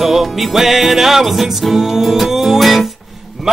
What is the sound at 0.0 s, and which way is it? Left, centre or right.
Music, centre.